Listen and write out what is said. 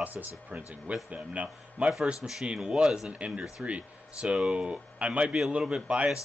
Process of printing with them. Now, my first machine was an Ender 3, so I might be a little bit biased.